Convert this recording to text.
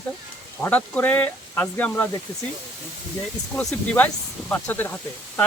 হঠাৎ করে আজকে আমরা দেখতেছি যে এক্সপ্লোসিভ ডিভাইস বাচ্চাদের হাতে।